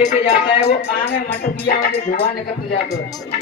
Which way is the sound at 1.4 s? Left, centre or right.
Left.